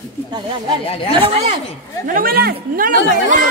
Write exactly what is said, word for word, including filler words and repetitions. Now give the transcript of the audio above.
Dale, dale, dale. Dale, dale, no lo huelas, no lo huelas, no lo huelas.